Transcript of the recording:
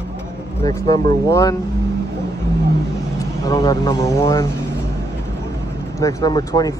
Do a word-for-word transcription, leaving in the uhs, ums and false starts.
Next number one. I don't got a number one. Next number twenty.